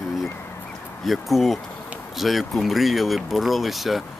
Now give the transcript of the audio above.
За яку мріяли, боролися.